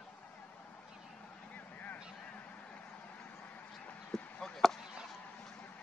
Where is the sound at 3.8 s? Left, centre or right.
Left.